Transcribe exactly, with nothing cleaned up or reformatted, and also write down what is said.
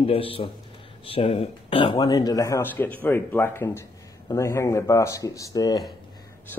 So, so one end of the house gets very blackened, and they hang their baskets there. So.